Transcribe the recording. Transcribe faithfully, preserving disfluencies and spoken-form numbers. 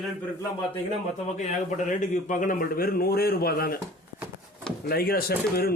பிரிண்ட்லாம் பார்த்தீங்கன்னா மற்ற பக்கம் ஏகப்பட்ட ரேட்டுக்கு விற்பாங்க. நம்மள்ட்ட வெறும் நூறே ரூபாய் தாங்க. லைக்ரா ஷர்ட் வெறும்.